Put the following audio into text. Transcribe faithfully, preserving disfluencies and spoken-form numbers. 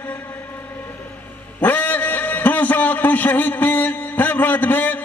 Ve doza ku şehîd bî tev radibe.